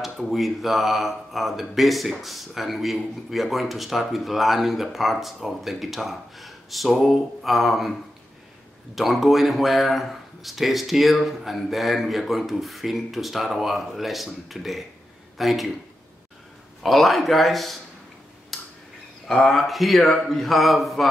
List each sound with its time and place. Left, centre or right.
0.0 s speech: centre
8.9 s a man's voice: centre
16.8 s speech: centre
18.5 s a sound: centre
19.5 s speech: centre